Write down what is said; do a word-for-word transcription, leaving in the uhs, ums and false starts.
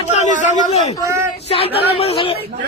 सांगितलं शांततेमध्ये सगळे.